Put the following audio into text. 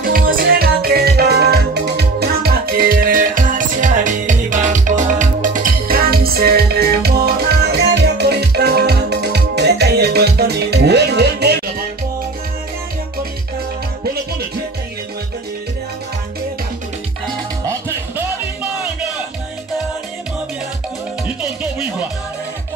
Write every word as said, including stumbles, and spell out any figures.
Woi, woi, woi. Pole pole tu. Ate, ndari manga. Ito ndo bwigwa.